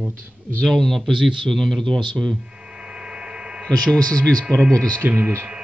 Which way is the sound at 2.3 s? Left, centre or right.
Right.